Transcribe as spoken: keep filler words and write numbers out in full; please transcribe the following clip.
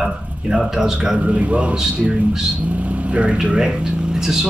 You know, it does go really well. The steering's very direct. It's a sort